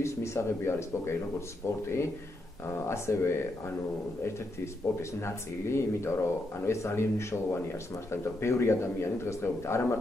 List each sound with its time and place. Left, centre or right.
0.0 s speech: left
5.2 s speech: left